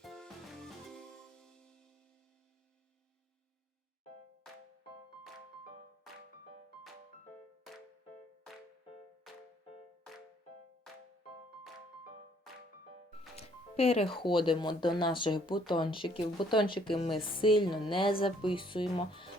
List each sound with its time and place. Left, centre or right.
0.0 s music: centre
13.3 s speech: left